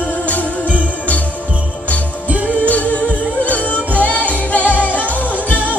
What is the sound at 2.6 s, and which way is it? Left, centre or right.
Music, left.